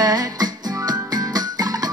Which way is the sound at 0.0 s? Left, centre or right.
Right.